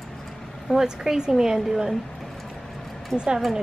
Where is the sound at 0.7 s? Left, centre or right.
Centre.